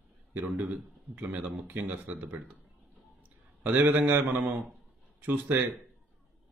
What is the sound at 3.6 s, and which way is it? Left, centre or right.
A man's voice, right.